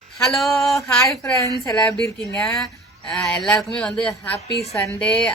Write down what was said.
Hello hi friends, எல்லாம் எப்படி இருக்கீங்க? எல்லாருக்குமே வந்து ஹாப்பி சண்டே.